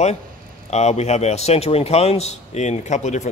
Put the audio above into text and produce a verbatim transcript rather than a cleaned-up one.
Uh, we have our centering cones in a couple of different